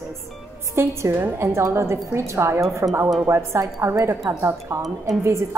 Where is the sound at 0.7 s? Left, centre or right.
Right.